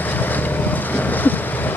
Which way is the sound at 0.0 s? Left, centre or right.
Left.